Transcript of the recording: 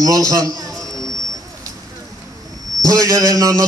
Volkan projelerini anlat.